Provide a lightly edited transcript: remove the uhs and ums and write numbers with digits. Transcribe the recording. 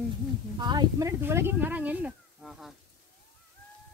ආ ඉක්මනට දුවලා ගිහින් අරන් එන්න. ආහා.